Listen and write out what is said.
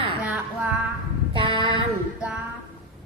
ยะวา การ กา